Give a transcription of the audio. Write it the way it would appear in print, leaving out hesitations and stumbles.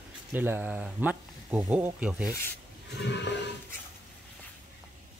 Đây là mắt của gỗ kiểu thế.